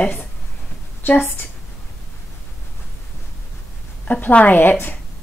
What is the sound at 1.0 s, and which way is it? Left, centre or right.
Speech, left.